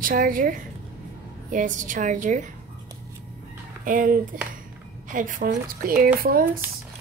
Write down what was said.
Charger. Yes, charger. And headphones, earphones.